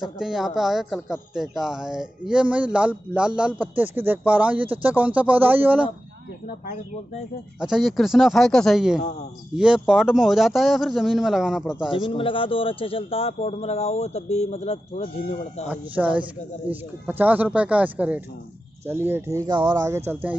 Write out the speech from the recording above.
सकते हैं यहाँ पे आगे कलकत्ते का है। ये मैं लाल लाल लाल पत्ते इसके देख पा रहा हूँ। ये चचा कौन सा पौधा है ये वाला? कृष्णा फाइकस बोलते हैं इसे। अच्छा, ये कृष्णा फाइकस है ये। हाँ। ये पॉट में हो जाता है या फिर ज़मीन में लगाना पड़ता है? जमीन में लगा दो और अच्छा चलता है, पॉट में लगाओ तब भी मतलब थोड़ा धीमे बढ़ता है। अच्छा, इस 50 रुपये का इसका रेट। चलिए ठीक है, और आगे चलते हैं।